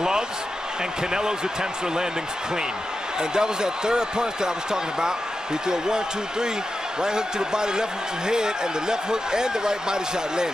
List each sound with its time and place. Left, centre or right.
1.1 s speech: right
3.2 s speech: right